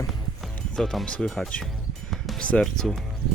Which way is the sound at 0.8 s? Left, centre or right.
Centre.